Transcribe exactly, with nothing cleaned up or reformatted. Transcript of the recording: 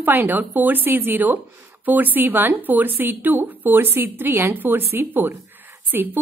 Find out four C zero, four C one, four C two, four C three and four C four. See,